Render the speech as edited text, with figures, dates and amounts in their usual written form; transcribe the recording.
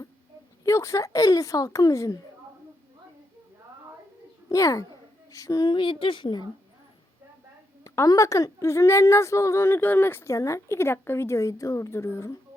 Yoksa 50 salkım üzüm mü? Yani şimdi bir düşünelim. Ama bakın, üzümlerin nasıl olduğunu görmek isteyenler 2 dakika videoyu durduruyorum.